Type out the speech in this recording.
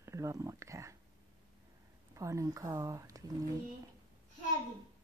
รวบหมดค่ะ พอหนึ่งคอทีนี้ Heavy.